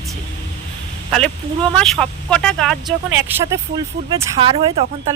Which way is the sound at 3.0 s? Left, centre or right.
Centre.